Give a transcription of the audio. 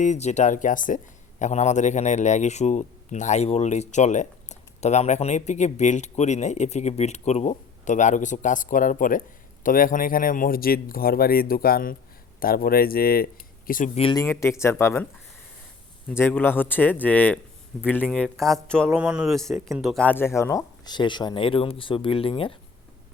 যেটা আর কি আছে। এখন আমাদের এখানে ল্যাগ ইস্যু নাই বললেই চলে। তবে আমরা এখন এপিকে বিল্ড করি নাই, এপিকে বিল্ড করব, তবে আরও কিছু কাজ করার পরে। তবে এখন এখানে মসজিদ, ঘরবাড়ি, দোকান, তারপরে যে কিছু বিল্ডিংয়ের টেক্সচার পাবেন, যেগুলো হচ্ছে যে বিল্ডিংয়ের কাজ চলমান রয়েছে কিন্তু কাজ এখনও শেষ হয় না, এরকম কিছু বিল্ডিংয়ের।